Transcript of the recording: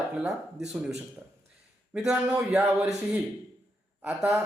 आपल्याला दिसून येऊ शकतात. मित्रांनो, यावर्षीही आता.